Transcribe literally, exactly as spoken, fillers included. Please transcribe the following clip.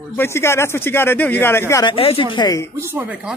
But you got, that's what you gotta do. You gotta, you gotta educate. We just want to make contact.